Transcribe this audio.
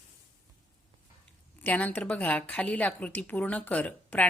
त्यानंतर बघा, खालील आकृती पूर्ण कर. प्राणी.